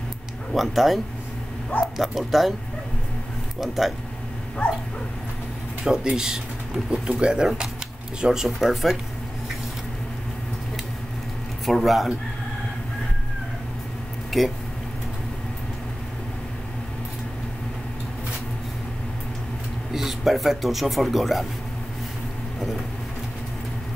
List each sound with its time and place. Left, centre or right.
0.6 s speech: centre
3.6 s speech: centre
5.9 s speech: centre
7.4 s speech: centre
11.6 s speech: centre
14.3 s speech: centre
19.9 s speech: centre